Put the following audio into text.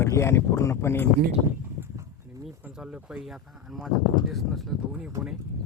भरली आणि पूर्णपणे निघली. आणि मी पण चाललो पायी आता. आणि माझं तोंड दिसत नसलं तर उन्ही कोणी.